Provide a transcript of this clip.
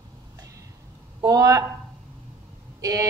Og.